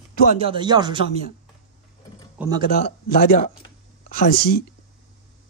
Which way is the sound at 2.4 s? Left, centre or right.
Centre.